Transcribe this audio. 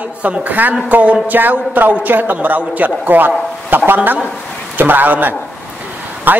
សំខាន់កូនចៅត្រូវចេះតម្រូវចិត្តគាត់ តែប៉ុណ្ណឹងចម្រើនហើយ។ ហើយ។